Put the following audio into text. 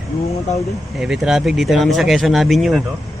Yung ang tawag din? Heavy traffic dito namin sa Quezon Avenue.